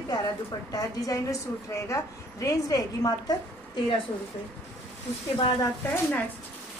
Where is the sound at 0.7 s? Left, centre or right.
Left.